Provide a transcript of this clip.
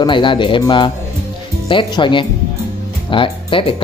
Này ra để em test cho anh em. Đấy, test để.